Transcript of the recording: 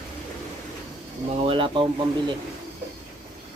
Yung mga wala pa akong pambili.